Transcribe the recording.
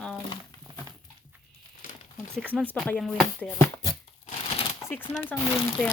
Mag 6 months pa kayang winter. 6 months ang winter.